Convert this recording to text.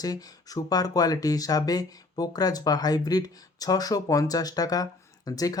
Super quality হিসাবে পোখরাজ বা hybrid 650 টাকা। যেখানে।